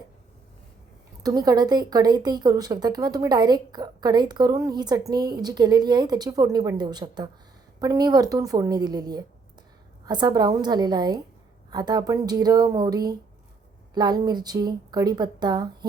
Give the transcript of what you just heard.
तुम्ही कढईतही करू शकता किंवा तुम्ही डायरेक्ट कढईत करून ही चटणी जी केलेली आहे त्याची फोडणी पण देऊ शकता, पण मी वरतून फोडणी दिलेली आहे. असा ब्राऊन झालेला आहे. आता आपण जिरं, मोहरी, लाल मिरची, कढीपत्ता.